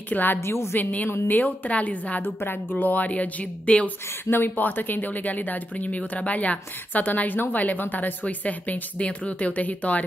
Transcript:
Aniquilado e o veneno neutralizado para a glória de Deus. Não importa quem deu legalidade para o inimigo trabalhar. Satanás não vai levantar as suas serpentes dentro do teu território.